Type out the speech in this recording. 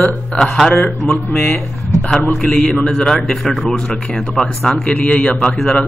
हर मुल्क में, हर मुल्क के लिए इन्होंने ज़रा डिफरेंट रूल्स रखे हैं। तो पाकिस्तान के लिए या बाकी ज़रा।